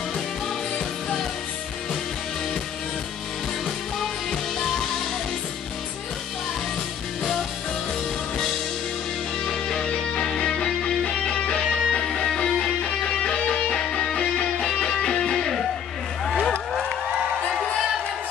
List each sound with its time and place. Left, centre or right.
4.3 s music: centre
9.4 s music: centre